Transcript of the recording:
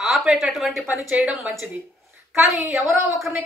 ఆపేటటువంటి పని చేయడం మంచిది. కానీ ఎవరో ఒకరిని